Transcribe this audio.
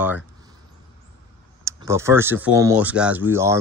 But first and foremost, guys, we are